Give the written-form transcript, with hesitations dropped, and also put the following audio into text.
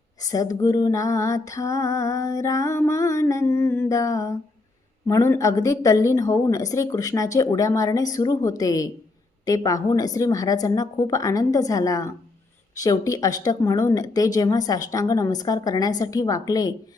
सद्गुरुनाथा रामानंदा म्हणून अगदी तल्लीन होऊन श्रीकृष्णाचे उड्या मारणे सुरू होते. ते पाहून श्री महाराजांना खूप आनंद झाला. शेवटी अष्टक म्हणून ते जेव्हा साष्टांग नमस्कार करण्यासाठी वाकले.